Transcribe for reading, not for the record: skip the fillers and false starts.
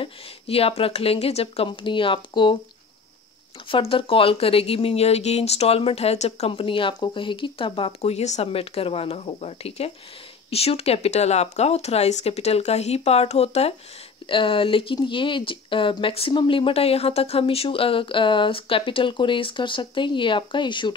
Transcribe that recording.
ये आप रख लेंगे जब कंपनी आपको फर्दर कॉल करेगी, मीन ये इंस्टॉलमेंट है, जब कंपनी आपको कहेगी तब आपको ये सबमिट करवाना होगा, ठीक है। इशूड कैपिटल आपका ऑथराइज कैपिटल का ही पार्ट होता है, लेकिन ये मैक्सिमम लिमिट है, यहाँ तक हम इशू कैपिटल को रेज कर सकते हैं। ये आपका इशूड।